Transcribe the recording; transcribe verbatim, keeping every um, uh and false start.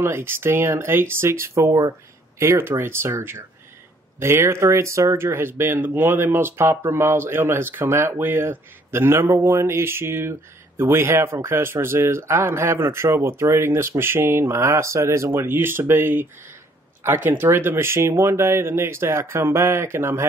Extend eight six four air thread serger. The air thread serger has been one of the most popular models Elna has come out with. The number one issue that we have from customers is, I'm having a trouble threading this machine. My eyesight isn't what it used to be. I can thread the machine one day, the next day I come back and I'm having